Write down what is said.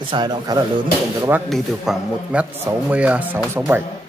Cái size nó khá là lớn, dành cho các bác đi từ khoảng 1m66 67.